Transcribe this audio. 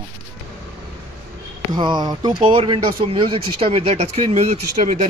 Two power windows, music system ಇದೆ, touch screen music system ಇದೆ.